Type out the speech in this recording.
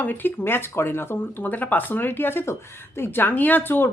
ঠিক ম্যাচ করে না। তোমাদের একটা পার্সোনালিটি আছে তো। তো এই জাঙ্গিয়া চোর।